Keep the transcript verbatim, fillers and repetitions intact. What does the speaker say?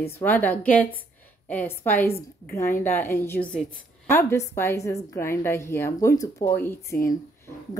Rather, get a spice grinder and use it. I have this spices grinder here. I'm going to pour it in.